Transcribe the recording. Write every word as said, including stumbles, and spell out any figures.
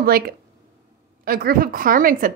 Like a group of karmics that